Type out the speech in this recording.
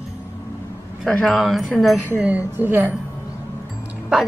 早上现在是几点？8。